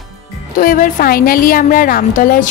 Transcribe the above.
তো এবার ফাইনালি আমরা রামতলায়।